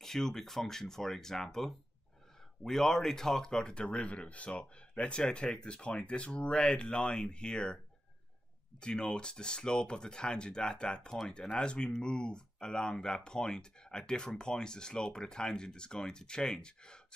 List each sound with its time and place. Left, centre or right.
0.0 s speech: centre